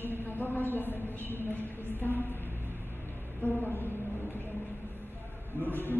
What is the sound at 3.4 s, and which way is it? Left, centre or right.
Speech, left.